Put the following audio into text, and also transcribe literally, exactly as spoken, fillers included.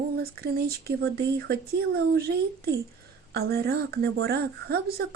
З кринички води й хотіла уже йти, але рак неборак хап за.